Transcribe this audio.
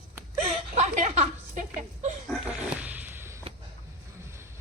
আরে হাসছে কেন?